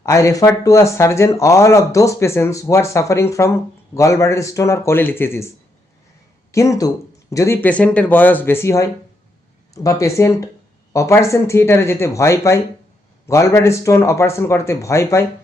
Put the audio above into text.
I refer to a surgeon all of those patients who are suffering from gallbladder stone or cholelithiasis. কিন্তু যদি পেশেন্টের বয়স বেশি হয় বা পেশেন্ট অপারেশন থিয়েটারে যেতে ভয় পায়, gallbladder stone operation করতে ভয় পায়,